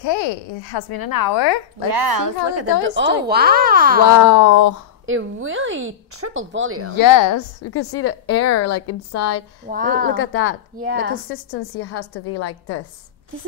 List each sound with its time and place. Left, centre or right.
0.0 s a child's voice: left
1.9 s a woman's voice: right
2.4 s a woman's voice: right
4.2 s speech: left
5.0 s speech: right
7.0 s speech: left
7.6 s a woman's voice: left
9.7 s a woman's voice: right
10.1 s a woman's voice: left
10.8 s a woman's voice: right
11.5 s a woman's voice: left